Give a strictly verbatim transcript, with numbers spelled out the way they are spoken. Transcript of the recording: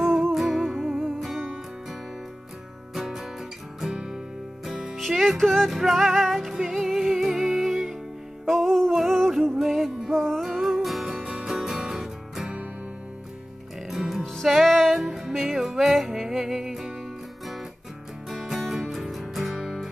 She could drag me over the rainbow and send me away.